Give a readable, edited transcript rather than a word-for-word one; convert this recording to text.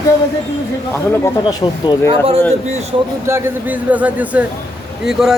আসলে কথাটা সত্য যে আবার ওই যে বীজ 70 টাকা কেজি বীজ বেচা দিচ্ছে, ই করা।